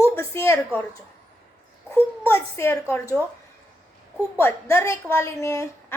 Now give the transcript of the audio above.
ખૂબ શેર કરજો, ખૂબ જ શેર કરજો, ખૂબ જ દરેક વાલીને.